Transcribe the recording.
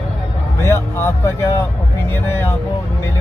भैया आपका क्या ओपिनियन है यहाँ को मेले?